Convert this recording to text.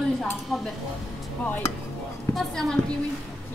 Diciamo, vabbè. Poi passiamo al kiwi.